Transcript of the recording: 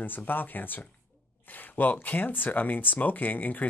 Of bowel cancer. Well, smoking increases